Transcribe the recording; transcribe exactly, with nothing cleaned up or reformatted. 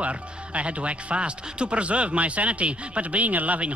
I had to act fast to preserve my sanity, but being a loving